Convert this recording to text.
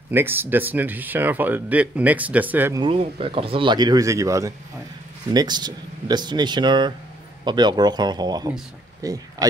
Next ডেষ্টিনেশ্যনৰ, next মোৰো কথা চথা লাগি ধৰিছে কিবা যে। নেক্সট ডেষ্টিনেশ্যনৰ বাবে অগ্ৰসৰ হওঁ আহক। নিশ্চয়। এই।